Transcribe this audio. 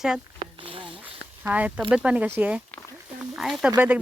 आहेत? हाय, तब्येत पाणी कशी आहे? आहे तब्येत.